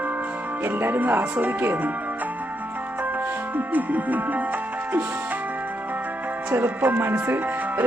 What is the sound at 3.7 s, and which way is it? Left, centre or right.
Speech, right.